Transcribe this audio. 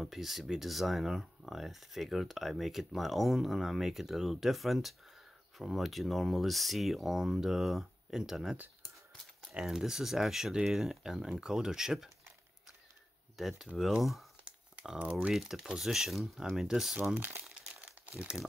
PCBDesigner, I figured I make it my own and I make it a little different from what you normally see on the internet. And this is actually an encoder chip that will read the position. I mean, this one you can